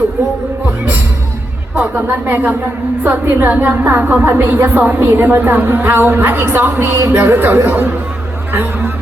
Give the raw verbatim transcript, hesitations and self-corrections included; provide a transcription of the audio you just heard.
พ่อกำนันแม่กำนันส่วนที่เหลืองามตาขอพันไปอีกจะสองปีได้ป่ะจ๊ะ เอาพัดอีกสองปี เดี๋ยวเจ้าเลยเอา เอา